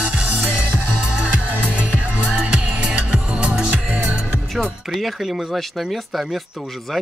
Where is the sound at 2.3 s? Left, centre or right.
Right.